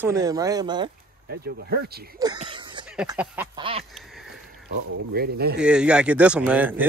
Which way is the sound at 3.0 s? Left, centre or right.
Centre.